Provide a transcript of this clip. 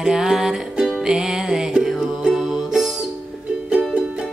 De vos.